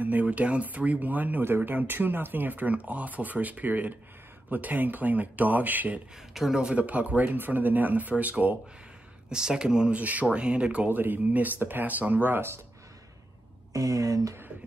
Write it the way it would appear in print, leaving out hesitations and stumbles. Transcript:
And they were down 3-1, or they were down 2-0 after an awful first period. Letang playing like dog shit, turned over the puck right in front of the net in the first goal. The second one was a short-handed goal that he missed the pass on Rust. And